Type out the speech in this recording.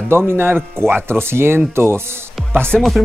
Dominar 400. Pasemos primero.